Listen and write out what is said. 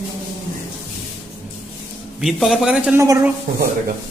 भीत पकड़ पकड़ के चलना पड़ रहा।